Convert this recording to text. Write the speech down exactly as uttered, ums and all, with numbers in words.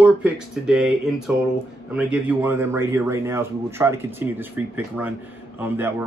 Four picks today in total. I'm gonna give you one of them right here, right now, as we will try to continue this free pick run um, that we're